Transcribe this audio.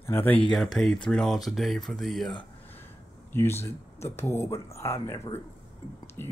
And I think you got to pay $3 a day for the use the pool, but I never.